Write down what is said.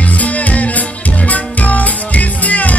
Quisiera, cuántos quisiera.